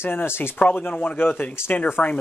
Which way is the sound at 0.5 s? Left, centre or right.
Left.